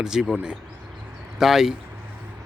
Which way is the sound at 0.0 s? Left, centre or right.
Centre.